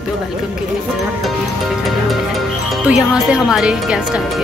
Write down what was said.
तो welcome के लिए सर यहाँ पे खड़े हुए हैं। तो यहाँ से हमारे गेस्ट आएंगे।